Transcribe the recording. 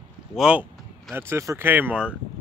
Well, that's it for Kmart.